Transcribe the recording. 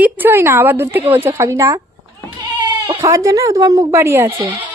কিচ্ছুই না, আবার দূর থেকে বলছো খাবি না। ও খাওয়ার জন্য তোমার মুখ বাড়িয়ে আছে।